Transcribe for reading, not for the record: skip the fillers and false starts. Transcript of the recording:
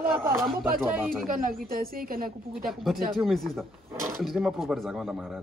Vapa vambopatsvairi kana kuita sei kana kupukuta pukuta. But tell me, sister, ndine maproperties akawanda muHarare.